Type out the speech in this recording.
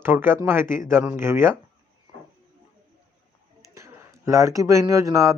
थोडक्यात माहिती जाणून घेऊया. लाडकी बहीण योजना.